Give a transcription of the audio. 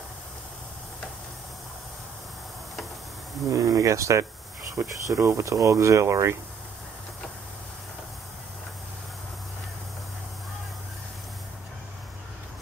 And I guess that switches it over to auxiliary.